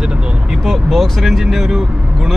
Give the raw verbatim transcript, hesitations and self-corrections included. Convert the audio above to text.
തോന്നുന്നു. ഇപ്പോൾ ബോക്സർ എഞ്ചിന്റെ ഒരു ഗുണം.